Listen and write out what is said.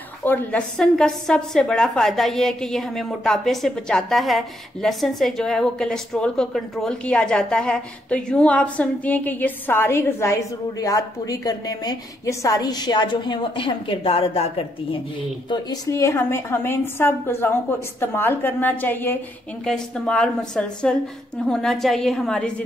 और लहसुन का सबसे बड़ा फ़ायदा ये है कि ये हमें मोटापे से बचाता है। लहसुन से जो है वो कोलेस्ट्रॉल को कंट्रोल किया जाता है। तो यूं आप समझती हैं कि ये सारी ग़िज़ाई ज़रूरियात पूरी करने में ये सारी अशिया जो हैं वो अहम किरदार अदा करती हैं। तो इसलिए हमें इन सब ग़िज़ाओं को इस्तेमाल करना चाहिए, इनका इस्तेमाल मुसलसल होना चाहिए हमारी।